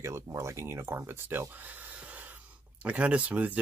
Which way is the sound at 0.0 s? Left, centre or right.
Right.